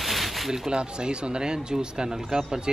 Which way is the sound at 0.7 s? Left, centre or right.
Right.